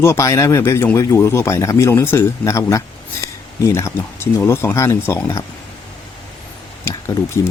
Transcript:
ทั่วไปนะเว็บยงเว็บยูทั่วไปนะครับ มีลงหนังสือนะครับผมนะ นี่นะครับเนาะชิโนรถ2512นะครับ นะก็ดูพิมพ์